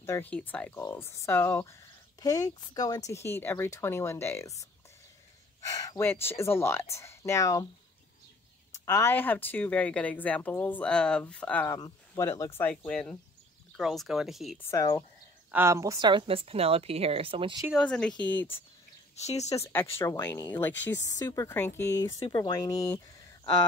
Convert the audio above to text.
Their heat cycles. So pigs go into heat every 21 days, which is a lot. Now, I have two very good examples of what it looks like when girls go into heat. So we'll start with Miss Penelope here. So when she goes into heat, she's just extra whiny. Like, she's super cranky, super whiny.